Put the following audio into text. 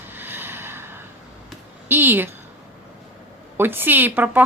І оцієї пропаганди.